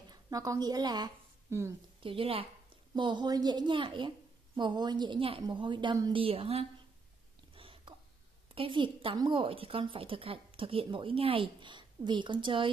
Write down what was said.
Nó có nghĩa là kiểu như là mồ hôi nhễ nhại á, mồ hôi nhễ nhại, mồ hôi đầm đìa ha. Cái việc tắm gội thì con phải thực hiện mỗi ngày vì con chơi.